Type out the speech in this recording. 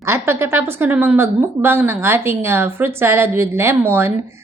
At pagkatapos ko namang magmukbang ng ating fruit salad with lemon,